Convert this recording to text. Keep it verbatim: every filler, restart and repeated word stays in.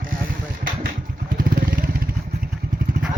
अजून.